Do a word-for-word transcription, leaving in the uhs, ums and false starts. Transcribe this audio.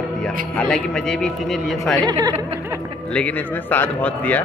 दिया, हालांकि मजे भी इसी ने लिए सारे, लेकिन इसने साथ बहुत दिया।